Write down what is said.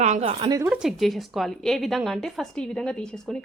రాంగా అనేది కూడా చెక్ చేసేసుకోవాలి. ఏ విధంగా అంటే ఫస్ట్ ఈ విధంగా తీసేసుకొని.